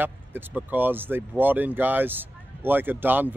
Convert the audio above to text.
It's because they brought in guys like a Don.